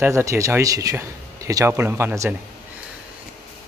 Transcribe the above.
带着铁锹一起去，铁锹不能放在这里。